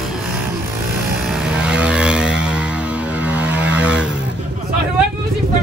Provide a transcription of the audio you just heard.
So whoever was in front